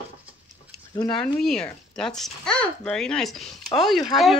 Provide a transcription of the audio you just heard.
Lunar New Year. That's very nice. Oh, you have your